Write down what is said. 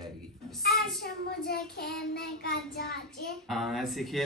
ऐसे मुझे खेलने का जाचे। हाँ, ऐसे खेल।